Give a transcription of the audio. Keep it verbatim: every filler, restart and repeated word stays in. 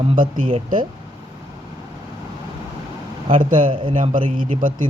അമ്പത്തിയെട്ട്. അടുത്ത നമ്പർ ഇരുപത്തി.